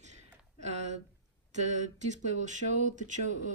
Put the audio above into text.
The display will show the